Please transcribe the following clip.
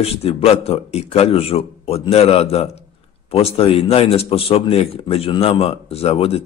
Riješiti blato i kaljužu od nerada, postavi najnesposobnijeg među nama za voditelja.